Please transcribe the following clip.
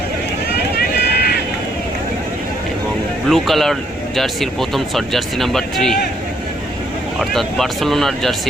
এবং blue colour জার্সির প্রথম shot, jersey number 3, অর্থাৎ বার্সেলোনার জার্সি।